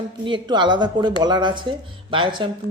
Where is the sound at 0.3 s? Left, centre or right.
Centre.